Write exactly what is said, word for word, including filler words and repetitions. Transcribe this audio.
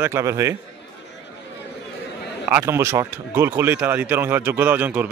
ক্লাবের হয়ে আট নম্বর শট, গোল করলেই তারা দ্বিতীয় রাউন্ড খেলার যোগ্যতা অর্জন করবে।